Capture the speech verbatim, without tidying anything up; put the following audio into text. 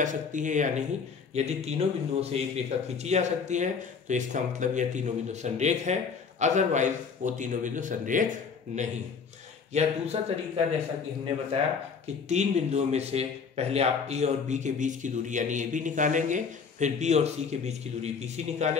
सकती है या नहीं। यदि तीनों बिंदुओं से एक रेखा खींची जा सकती है तो इसका मतलब यह तीनों बिंदु संरेख है, अदरवाइज वो तीनों बिंदु संरेख नहीं। या दूसरा तरीका, जैसा कि हमने बताया कि तीन बिंदुओं में से पहले आप ए और बी के बीच की दूरी यानी ए बी निकालेंगे, फिर बी और सी के बीच की दूरी बी सी निकालेंगे।